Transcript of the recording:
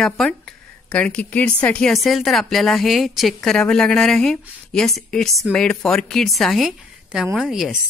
आपण, कारण की किड्ससाठी असेल तर आपल्याला हे चेक करावं लागणार आहे. Yes, it's made for kids आहे, त्यामुळं येस.